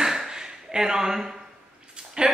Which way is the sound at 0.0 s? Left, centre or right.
Centre.